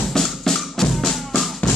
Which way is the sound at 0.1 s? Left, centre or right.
Centre.